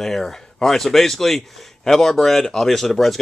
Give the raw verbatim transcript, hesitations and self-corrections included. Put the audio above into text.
There. All right, so basically, have our bread. Obviously, the bread's